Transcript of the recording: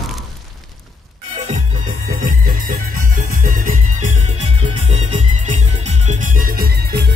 (no speech)